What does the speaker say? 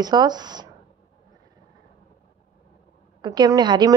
Sauce, क्योंकि हमने हरी मिर्च।